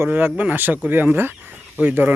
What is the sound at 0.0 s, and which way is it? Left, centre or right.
Speech, right.